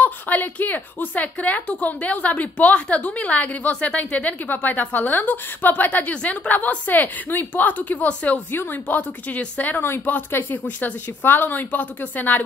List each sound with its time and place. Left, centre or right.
0.0 s a woman's voice: left